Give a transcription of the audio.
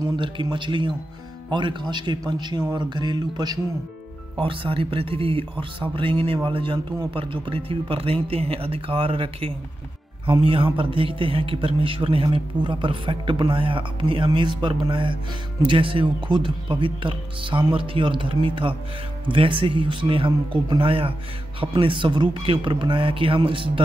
समुद्र की मछलियों और आकाश के पंछियों और घरेलू पशुओं और सारी पृथ्वी और सब रेंगने वाले जंतुओं पर जो पृथ्वी पर रेंगते हैं अधिकार रखे। हम यहाँ पर देखते हैं कि परमेश्वर ने हमें पूरा परफेक्ट बनाया, अपनी इमेज पर बनाया। जैसे वो खुद पवित्र, सामर्थ्य और धर्मी था, वैसे ही उसने हमको बनाया, अपने स्वरूप के ऊपर बनाया कि हम इस।